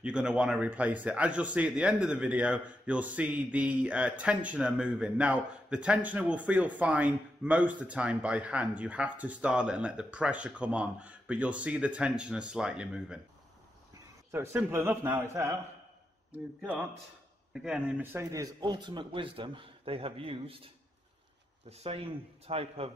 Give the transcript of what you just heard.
You're going to want to replace it. As you'll see at the end of the video, you'll see the tensioner moving. Now, the tensioner will feel fine most of the time by hand. You have to start it and let the pressure come on, but you'll see the tensioner slightly moving. So it's simple enough now, it's out. We've got, again, in Mercedes' ultimate wisdom, they have used the same type of